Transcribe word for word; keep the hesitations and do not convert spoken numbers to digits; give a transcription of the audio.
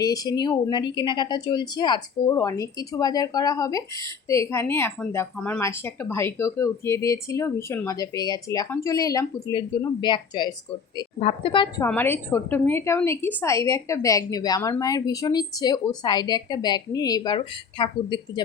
এসে নিয়ে ওনারই কেনাকাটা চলছে, আজকে ওর অনেক কিছু বাজার করা হবে। তো এখানে এখন দেখো আমার মাসি একটা ভাইকে ওকে উঠিয়ে দিয়েছিল, ভীষণ মজা পেয়ে গেছিলো। এখন চলে এলাম পুতুলের জন্য ব্যাগ চয়েস করতে। ভাবতে পারছো আমার এই ছোট্ট মেয়েটাও নাকি সাইডে একটা ব্যাগ নেবে। আমার মায়ের ভীষণ ইচ্ছে ও সাইডে একটা ব্যাগ নিয়ে এবার ঠাকুর দেখতে যাবে।